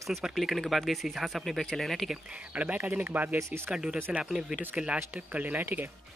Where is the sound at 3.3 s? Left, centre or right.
Right.